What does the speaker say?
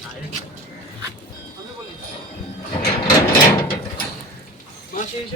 আমি বলি।